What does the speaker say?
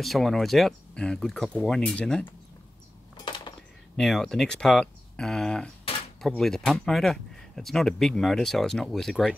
Solenoid's out, good copper windings in that. Now the next part, probably the pump motor. It's not a big motor, so it's not worth a great